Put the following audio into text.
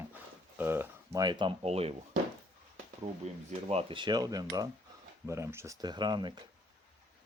Має там оливу. Пробуємо зірвати ще один, да? Беремо шестигранник.